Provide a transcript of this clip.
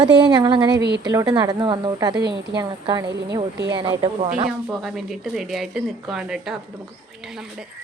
അതേ ഞങ്ങളങ്ങനെ വീട്ടിലോട്ട് നടന്നു വന്നു കേട്ടോ. അത് കഴിഞ്ഞിട്ട് ഞങ്ങൾക്കാണെങ്കിൽ ഇനി വോട്ട് ചെയ്യാനായിട്ട് പോകണം. ചെയ്യാൻ പോകാൻ വേണ്ടിയിട്ട് റെഡിയായിട്ട് നിൽക്കുവാണ് കേട്ടോ. അപ്പോൾ നമുക്ക് നമ്മുടെ.